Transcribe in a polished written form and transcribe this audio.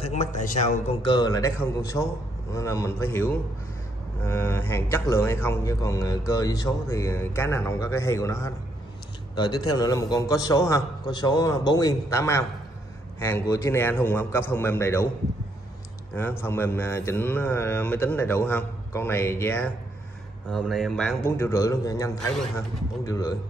Thắc mắc tại sao con cơ là đắt hơn con số, nên là mình phải hiểu hàng chất lượng hay không, chứ còn cơ với số thì cái nào nó có cái hay của nó hết. Rồi tiếp theo nữa là một con có số ha, có số 4 in 8 ao, hàng của China Anh Hùng không, có phần mềm đầy đủ. Đó, phần mềm chỉnh máy tính đầy đủ ha. Con này giá hôm nay em bán 4,5 triệu luôn cho nhanh thấy luôn ha, 4,5 triệu.